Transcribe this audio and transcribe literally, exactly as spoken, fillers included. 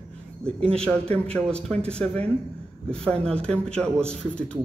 The initial temperature was twenty-seven, the final temperature was fifty-two.